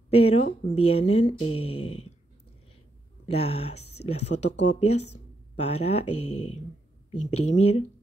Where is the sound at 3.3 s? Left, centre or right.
Left.